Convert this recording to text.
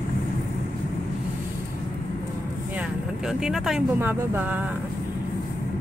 Yan, unti-unti na tayong bumababa.